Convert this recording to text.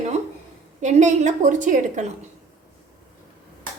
எண்ணெயில் பொரித்து எடுக்கணும்.